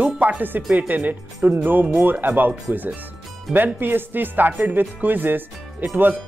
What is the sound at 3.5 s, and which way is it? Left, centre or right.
Speech, right.